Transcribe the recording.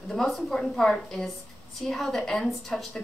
The most important part is see how the ends touch the